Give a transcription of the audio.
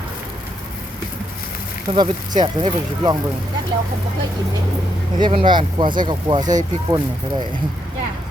เพิ่นว่าเป็นแซ่บเพิ่นได้เพิ่นสิลองเบิ่ง จักแล้วผมก็เคยกินเนี่ย นี่ที่เพิ่นว่าอันขัวใส่กับขัวใส่พริกป่นก็ได้ จ้า